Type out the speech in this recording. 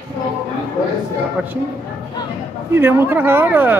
A cartinha. E vemos outra rara.